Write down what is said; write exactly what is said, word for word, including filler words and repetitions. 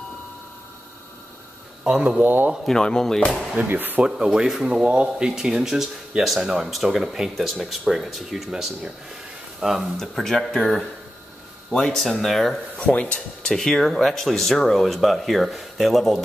On the wall, you know, I'm only maybe a foot away from the wall, eighteen inches. Yes, I know, I'm still gonna paint this next spring. It's a huge mess in here. Um, the projector lights in there point to here. Well, actually, zero is about here. They level